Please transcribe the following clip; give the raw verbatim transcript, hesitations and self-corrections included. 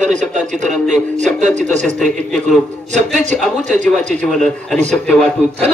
शब्दांची तरंगणे, शब्दांची शस्त्रे यज्ञ करू, शब्दाची अमूच्या जीवाचे जीवन आणि शब्द वाटू धन.